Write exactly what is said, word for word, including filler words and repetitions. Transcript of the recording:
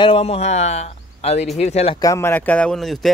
Pero vamos a, a dirigirse a las cámaras cada uno de ustedes.